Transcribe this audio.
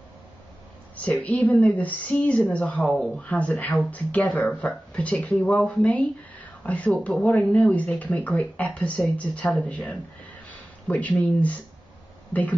So even though the season as a whole hasn't held together particularly well for me, I thought, but what I know is they can make great episodes of television, which means they can